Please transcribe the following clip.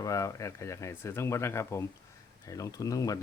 ว่าแอดก็อยากให้ซื้อทั้งหมดนะครับผม ให้ลงทุนทั้งหมด